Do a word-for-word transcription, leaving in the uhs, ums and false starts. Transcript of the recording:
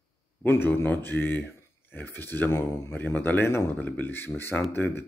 Buongiorno, oggi festeggiamo Maria Maddalena, una delle bellissime sante.